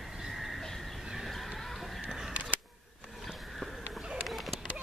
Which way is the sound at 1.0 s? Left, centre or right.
Centre.